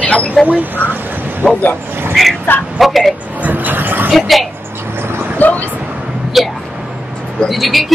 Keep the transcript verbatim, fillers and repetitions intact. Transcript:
Are we going? Okay. Okay. It's Dan. Louis? Yeah. Did you get